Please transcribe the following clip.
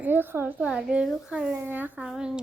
ขอสวัสดีทุกคนเลยนะคะวัน